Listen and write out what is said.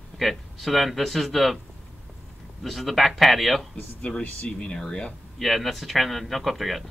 Okay, so then this is the back patio. This is the receiving area. Yeah, and that's the trend. Don't go up there yet.